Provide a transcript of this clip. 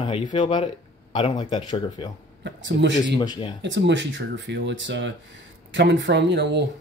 How you feel about it? I don't like that trigger feel. It's a mushy, yeah. It's a mushy trigger feel. It's coming from, you know, we'll